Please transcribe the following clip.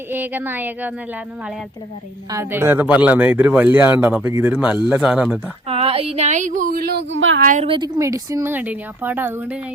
ഏകനായകം എന്നല്ലാന്ന് മലയാളത്തിൽ പറയുന്നത്. ഇവിടെ നേരത്തെ പറഞ്ഞേ ഇതൊരു വള്ളിയാകണ്ടാന്ന്. അപ്പൊ ഇതൊരു നല്ല സാധനമാണ് കേട്ടാ. ഞാൻ ഈ ഗൂഗിളിൽ നോക്കുമ്പോ ആയുർവേദിക് മെഡിസിൻ കണ്ടിനി. അപ്പാടെ അതുകൊണ്ട് ഞാൻ.